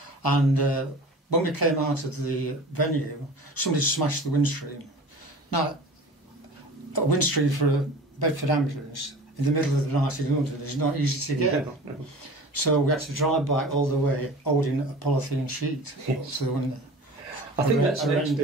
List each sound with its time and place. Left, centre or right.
0.0 s a sound: left
1.3 s speech: left
6.9 s speech: left
12.5 s speech: left
17.9 s a man's voice: centre